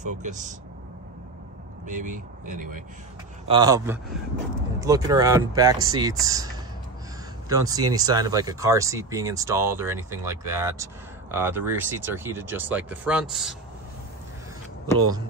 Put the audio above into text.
Focus, maybe. Anyway, looking around back seats, don't see any sign of like a car seat being installed or anything like that. The rear seats are heated just like the fronts. Little